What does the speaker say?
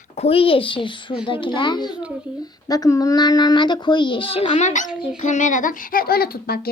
Koyu yeşil şuradakiler. Göstereyim. Bakın bunlar normalde koyu yeşil ama kameradan. Evet, öyle tut bak.